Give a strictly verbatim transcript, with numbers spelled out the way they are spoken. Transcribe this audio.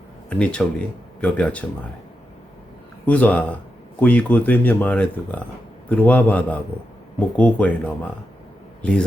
အနှစ်ချုပ်လေးပြောပြချင်ပါတယ်။ဦးစွာကိုယ်ရည်ကိုယ်သွေးမြင့်မားတဲ့သူကသူတစ်ပါးဘာသာကိုမကိုးကွယ်ရင်တောင်မှလေး